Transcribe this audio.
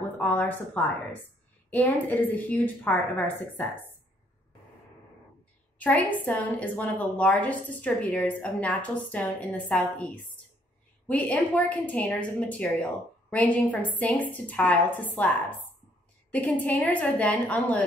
With all our suppliers, and it is a huge part of our success. Triton Stone is one of the largest distributors of natural stone in the Southeast. We import containers of material ranging from sinks to tile to slabs. The containers are then unloaded.